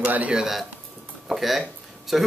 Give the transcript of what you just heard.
Glad to hear that. Okay. So who